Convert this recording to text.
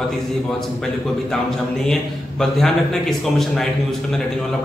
बहुत ईजी, बहुत सिंपल है, कोई भी ताम झाम नहीं है। बस ध्यान रखना कि इसको हमेशा नाइट में यूज करना। रेटिनॉल आप।